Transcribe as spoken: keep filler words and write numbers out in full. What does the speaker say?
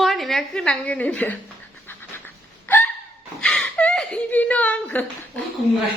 นี่แม่คือนั่งอยู่นี่แม่ พี่น้อง โอ้ยกูเมื่อย